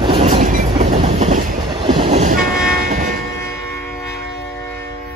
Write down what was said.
(no speech)